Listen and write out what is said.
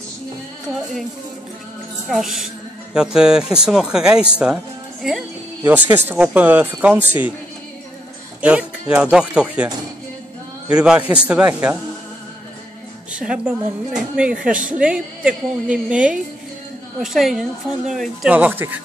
Kast. Je had gisteren nog gereisd, hè? Ja? Je was gisteren op vakantie. Ik? Ja, dagtochtje. Jullie waren gisteren weg, hè? Ze hebben me meegesleept, ik kon niet mee. We zijn vanuit... Maar wacht, ik.